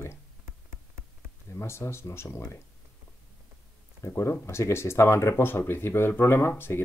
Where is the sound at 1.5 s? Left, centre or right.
Left.